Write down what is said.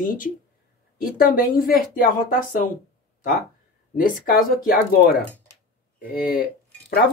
20 e também inverter a rotação, tá? Nesse caso aqui, agora, para